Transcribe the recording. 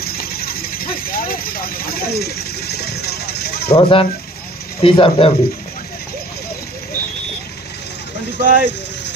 Roshan tea சாப்பிட்டே அப்படி. 25.